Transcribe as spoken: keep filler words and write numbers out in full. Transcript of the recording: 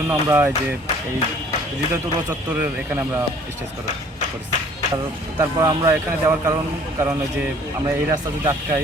জন্য আমরা এই যে এই হৃদয় তরুয়া চত্বরের এখানে আমরা স্টেজ করে করেছি। তারপর আমরা এখানে যাওয়ার কারণ কারণ ওই যে আমরা এই রাস্তা যদি আটকাই।